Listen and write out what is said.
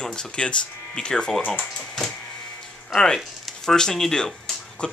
So kids, be careful at home. Alright, first thing you do, clip